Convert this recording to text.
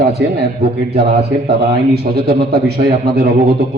আছেন, অ্যাডভোকেট যারা আছেন, তারা আইনি সচেতনতা বিষয়ে আপনাদের অবগত।